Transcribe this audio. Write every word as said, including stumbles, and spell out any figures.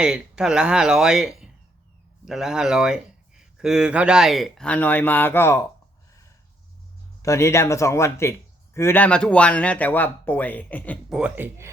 ท่านละห้าร้อย ท่านละห้าร้อย คือเขาได้ฮานอยมาก็ ตอนนี้ได้มาสองวันติด คือได้มาทุกวันนะ แต่ว่าป่วย ป่วย